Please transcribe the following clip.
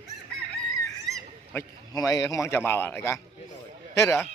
Hôm nay không mang chả mào à đại ca? Hết rồi à?